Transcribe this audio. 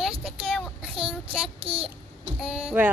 Eerste keer ging Jackie Wel.